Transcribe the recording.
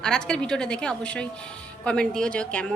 আর আজকের ভিডিওটা দেখে অবশ্যই কমেন্ট দিও যে কেমন।